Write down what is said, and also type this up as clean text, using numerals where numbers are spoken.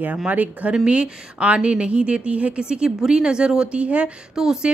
है, हमारे घर में आने नहीं देती है। किसी की बुरी नज़र होती है तो उसे।